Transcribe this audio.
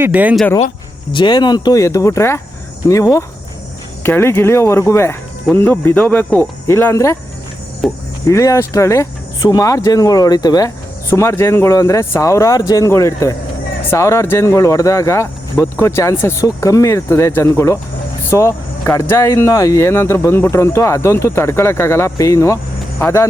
Danger. ಜೇನಂತೂ ಎದ್ಬಿಟ್ರೆ ನೀವು ಕೆಳಗಿಳಿಯೋವರೆಗೂ ಒಂದು ಬಿದೋಬೇಕು, ಇಲ್ಲಾಂದರೆ ಇಳಿಯೋಷ್ಟರಲ್ಲಿ ಸುಮಾರು ಜೇನುಗಳು ಹೊಡಿತವೆ. ಸುಮಾರು ಜೇನುಗಳು ಅಂದರೆ ಸಾವಿರಾರು ಜೇನುಗಳು ಇರ್ತವೆ. ಸಾವಿರಾರು ಜೇನುಗಳು ಹೊಡೆದಾಗ ಬದುಕೋ ಚಾನ್ಸಸ್ಸು ಕಮ್ಮಿ ಇರ್ತದೆ ಜನಗಳು. ಸೊ ಕಡ್ಜ ಇನ್ನು ಏನಾದರೂ ಬಂದ್ಬಿಟ್ರಂತೂ ಅದಂತೂ ತಡ್ಕೊಳಕ್ಕಾಗಲ್ಲ ಪೇಯ್ನು. ಅದ.